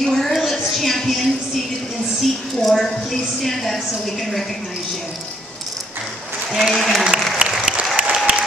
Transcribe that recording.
You are Ellipse champion seated in seat 4. Please stand up so we can recognize you. There you go.